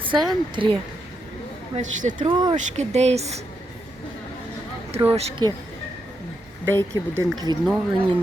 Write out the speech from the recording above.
Центрі, бачите, трошки десь, трошки деякі будинки відновлені.